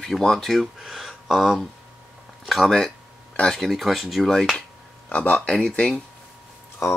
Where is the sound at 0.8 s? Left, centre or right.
Centre.